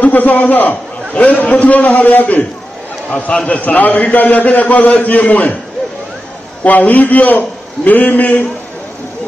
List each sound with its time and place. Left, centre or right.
0.0 s a man's voice: left
3.1 s a man's voice: left
6.6 s a man's voice: left